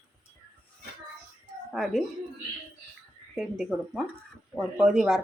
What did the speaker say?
அப்படி கிண்டி கொடுப்போம். ஒரு கொதி வர.